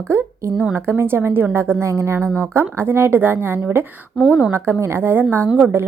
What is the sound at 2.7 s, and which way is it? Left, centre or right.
A woman's voice, right.